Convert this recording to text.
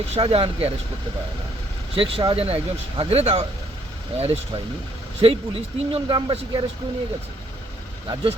শাহজাহানকে অ্যারেস্ট করতে পারে না, শেখ শাহজাহানের একজন সাগরেদ অ্যারেস্ট হয়নি, সেই পুলিশ তিনজন গ্রামবাসীকে অ্যারেস্ট করে নিয়ে গেছে। রাজ্য।